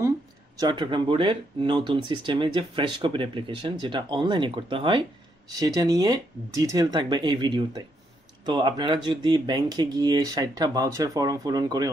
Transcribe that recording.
চট্টগ্রাম বোর্ডের নতুন সিস্টেমে যে ফ্রেশ কপির অ্যাপ্লিকেশন যেটা অনলাইনে করতে হয় সেটা নিয়ে ডিটেল থাকবে এই ভিডিওতে। তো আপনারা যদি ব্যাংকে গিয়ে 60টা ভাউচার ফর্ম পূরণ করে।